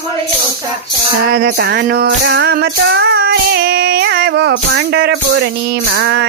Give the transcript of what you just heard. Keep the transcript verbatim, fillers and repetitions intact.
મળ્યો સાક્ષાત. કાનો રમતો રે આવ્યો પંઢરપુરની માય.